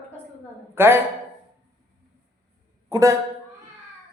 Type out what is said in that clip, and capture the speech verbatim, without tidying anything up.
काय? कुठं?